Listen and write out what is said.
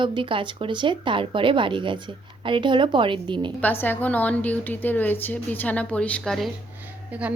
অবধি কাজ করেছে, তারপরে বাড়ি গেছে। আর এটা হলো পরের দিনে। পাশে এখন অন ডিউটিতে রয়েছে বিছানা পরিষ্কারের। এখানে।